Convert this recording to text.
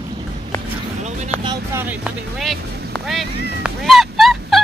Alam mo, may natawag sa akin. Sabi, "Rek! Rek! Rek!"